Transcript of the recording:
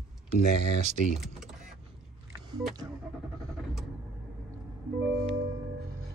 Nasty.